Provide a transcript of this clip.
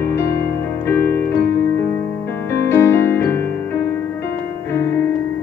(no speech)